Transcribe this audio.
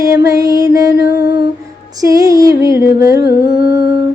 చేయి విడువరు.